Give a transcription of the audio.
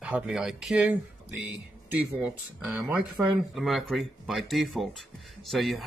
Huddly IQ, the default microphone, the Mercury by default. So you